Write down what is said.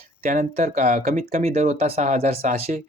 त्यानंतर कमीत कमी दर होता 6600.